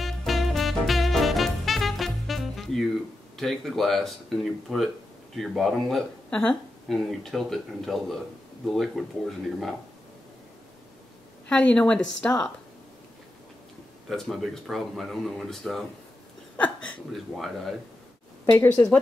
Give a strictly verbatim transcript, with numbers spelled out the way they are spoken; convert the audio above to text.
You take the glass and you put it to your bottom lip, Uh-huh. and then you tilt it until the, the liquid pours into your mouth. How do you know when to stop? That's my biggest problem. I don't know when to stop. Somebody's wide-eyed. Baker says, what?